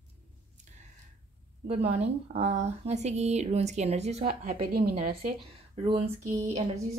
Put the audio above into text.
Good morning. ꯉꯁꯤꯒꯤ ꯔꯨꯟꯁꯀꯤ ꯑꯦꯅꯔꯖꯤꯁꯨ ꯍꯥꯏꯐꯦꯠ ꯌꯦꯡꯃꯤꯟꯅꯔꯁꯦ꯫ ꯔꯨꯟꯁꯀꯤ ꯑꯦꯅꯔꯖꯤꯁꯦ।